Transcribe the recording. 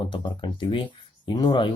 ಅಂತ ಬರ್ಕೊಂತೀವಿ. 250.